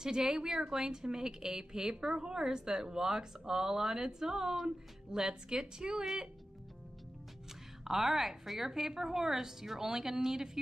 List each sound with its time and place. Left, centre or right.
0.0 s a woman's voice: centre
7.8 s a woman's voice: centre